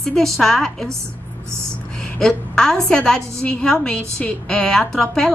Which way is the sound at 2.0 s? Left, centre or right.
Centre.